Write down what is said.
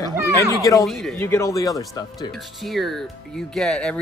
And you get all the other stuff too. Each tier you get every.